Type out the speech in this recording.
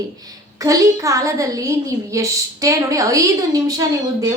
ಕಲಿ ಕಾಲದಲ್ಲಿ ನೀವು ಎಷ್ಟೇ ನೋಡಿ, 5 ನಿಮಿಷ ನೀವು.